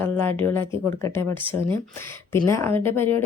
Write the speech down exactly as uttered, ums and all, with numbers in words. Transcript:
അള്ളാഹ് അടിപൊളിയാക്കി കൊടുക്കട്ടെ പഠിച്ചവന്. പിന്നെ അവരുടെ പരിപാടി.